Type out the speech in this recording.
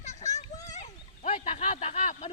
เฮ้ยตาข้าบตาข้าบมา